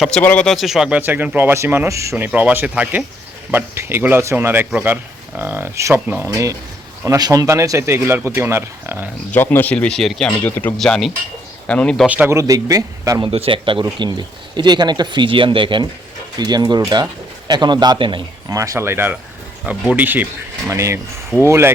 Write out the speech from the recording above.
সবচেয়ে বড় কথা হচ্ছে সোহাগ ভাই হচ্ছে একজন প্রবাসী মানুষ, উনি প্রবাসে থাকে, বাট এগুলো হচ্ছে ওনার এক প্রকার স্বপ্ন। উনি ওনার সন্তানের চাইতে এগুলার প্রতি ওনার যত্নশীল বেশি আর কি, আমি যতটুকু জানি। কারণ উনি 10টা গরু দেখবে, তার মধ্যে হচ্ছে একটা গরু কিনবে। এই যে এখানে একটা ফ্রিজিয়ান দেখেন, ফ্রিজিয়ান গরুটা এখনও দাঁতে নাই, মাশাআল্লাহ। এটার বডি শেপ মানে ফুল।